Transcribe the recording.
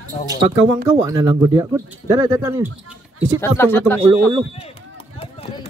Pagkawang-gawa na lang gud ya gud. Dara dara ni. Isit atong katong ulo-ulo.